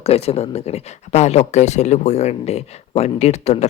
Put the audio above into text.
Location തന്നിക്കണേ. അപ്പോൾ ആ ലൊക്കേഷനിൽ പോയി കണ്ട് വണ്ടി എടുത്തോണ്ട്.